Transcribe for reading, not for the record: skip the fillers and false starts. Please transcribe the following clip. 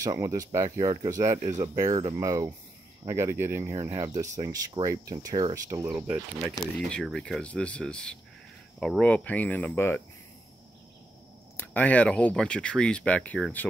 Something with this backyard, because that is a bear to mow. I got to get in here and have this thing scraped and terraced a little bit to make it easier, because this is a royal pain in the butt. I had a whole bunch of trees back here, and so